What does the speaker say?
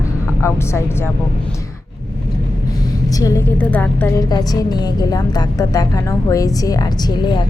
Outside যাব। ছেলেকে তো ডাক্তারের কাছে নিয়ে গেলাম, ডাক্তার দেখানো হয়েছে। আর ছেলে।